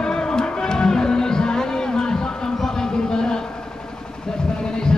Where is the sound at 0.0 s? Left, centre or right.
Left.